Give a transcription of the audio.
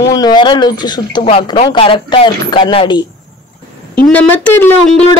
3 விரல் வச்சு சுத்து பார்க்குறோம், கரெக்டாக இருக்கு கண்ணாடி. இந்த மெத்தடில் உங்களோட